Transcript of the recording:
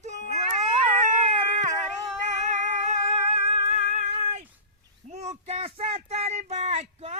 দুয়ার নাই। মুখ আছে তার বাক্য।